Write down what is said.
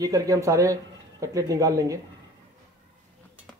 ये करके हम सारे कटलेट निकाल लेंगे।